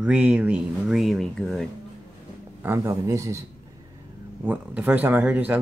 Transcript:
Really, really good. I'm talking, this is the first time I heard this, I